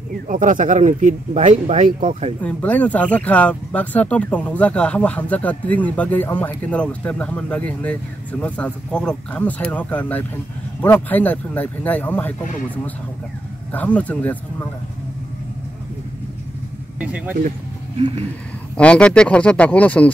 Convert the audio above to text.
Okra chakrokni fit bahai bahai kok hai? Belai no chajak kha, baksa top tongthokjak kha, habo hamjak kha, tring ni bagwi omo hai khe norok step naharmani bagwi hinwi chwngno kokrok kaham no sai rohorkha, naiphai, borok phai naiphainai, omo hai kokrok bo chwngno sahorkha. Kaham no chwng response mankha. Hwnkhe tei khoroksa takhukno chwng.